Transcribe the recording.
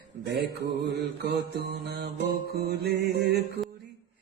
ব্যাকুল কত না বকুলের কুড়ি।